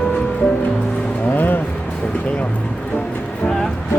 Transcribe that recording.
Ah, okay.